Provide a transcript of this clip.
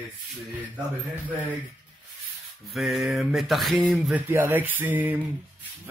Double handbrake, ומתחים ו-TRXים.